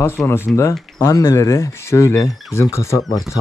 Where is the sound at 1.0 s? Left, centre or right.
Left.